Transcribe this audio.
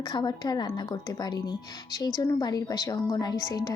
খাবারটা রান্না করতে পারিনি। সেই জন্য বাড়ির পাশে অঙ্গনওয়াড়ি সেন্টার।